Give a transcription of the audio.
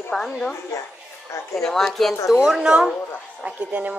Tenemos aquí en turno, aquí tenemos.